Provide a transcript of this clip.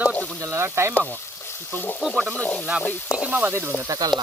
கொஞ்சம் நல்லா டைம் ஆகும். இப்போ உப்பு போட்டோம்னு வச்சிங்களேன், அப்படியே சீக்கிரமாக வதக்கிடுவாங்க தக்காளிலாம்.